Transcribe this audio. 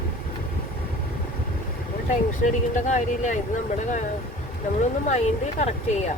Tension അടിക്കേണ്ട കാര്യമില്ല. ഇത് നമ്മളൊന്ന് മൈൻഡ് കറക്റ്റ് ചെയ്യുക.